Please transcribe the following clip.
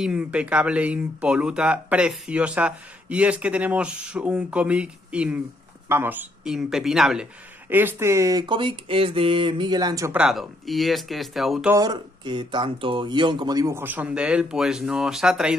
Impecable, impoluta, preciosa, y es que tenemos un cómic, vamos, impepinable. Este cómic es de Miguelanxo Prado, y es que este autor, que tanto guión como dibujo son de él, pues nos ha traído